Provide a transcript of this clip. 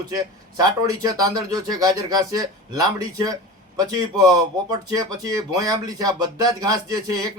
છે, સાટોડી છે, તાંદળજો છે, ગાજર ઘાસ છે, લાંબડી છે, પછી પોપટ છે, પછી ભોંય આંબલી છે. આ બધા જ ઘાસ જે છે એક.